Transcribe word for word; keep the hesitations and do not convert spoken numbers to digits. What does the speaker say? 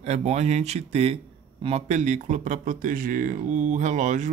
É bom a gente ter uma película para proteger o relógio.